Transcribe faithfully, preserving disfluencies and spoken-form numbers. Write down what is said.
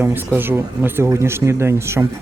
Я вам скажу, на сьогоднішній день шампунь.